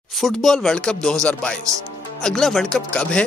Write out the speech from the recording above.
Football world cup 2022, अगला world cup कब है?